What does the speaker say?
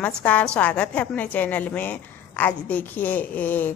नमस्कार, स्वागत है अपने चैनल में। आज देखिए।